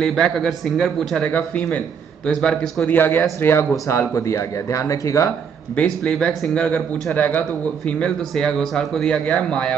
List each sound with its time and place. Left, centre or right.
0.0 s a man's voice: centre
1.2 s speech: centre
2.2 s speech: centre
2.9 s speech: left
6.0 s speech: centre
7.2 s speech: left
7.8 s speech: centre